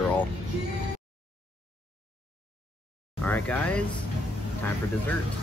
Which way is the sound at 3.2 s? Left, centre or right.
Centre.